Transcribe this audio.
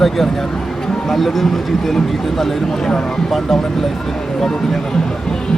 ഞാൻ നല്ലതിൽ നിന്ന് ചീത്തയിലും ചീത്തയിൽ നല്ലതിലും വന്നതാണ്. Up and down എന്റെ ലൈഫിൽ ഒരുപാട് തൊട്ട് ഞാൻ കണ്ടിട്ടുണ്ട്.